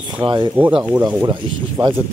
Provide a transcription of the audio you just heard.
Frei oder, oder, oder. Ich weiß es.